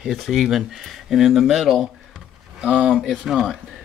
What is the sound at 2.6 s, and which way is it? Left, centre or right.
Speech, right.